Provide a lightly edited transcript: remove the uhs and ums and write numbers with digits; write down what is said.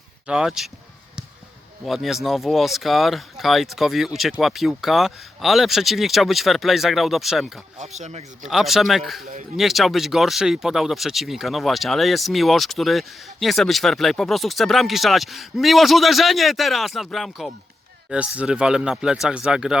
Ładnie znowu Oskar. Kajtkowi uciekła piłka, ale przeciwnik chciał być fair play, zagrał do Przemka. A Przemek nie chciał być gorszy i podał do przeciwnika. No właśnie, ale jest Miłosz, który nie chce być fair play, po prostu chce bramki strzelać. Miłosz, uderzenie teraz nad bramką. Jest z rywalem na plecach, zagrał.